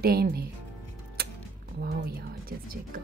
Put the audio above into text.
10 है। वाह यार, जस्ट चेक।